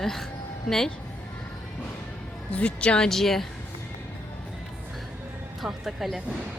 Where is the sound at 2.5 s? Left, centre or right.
Centre.